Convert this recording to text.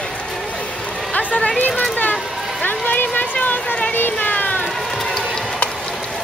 あ、サラリーマンだ。頑張りましょう、サラリーマン。